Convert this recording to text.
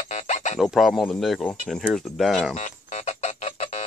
No problem on the nickel. And here's the dime.